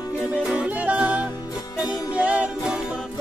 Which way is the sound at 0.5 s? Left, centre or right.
Centre.